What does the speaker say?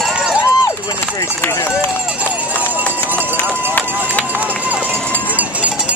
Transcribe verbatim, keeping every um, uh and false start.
To win this race, it'd be him.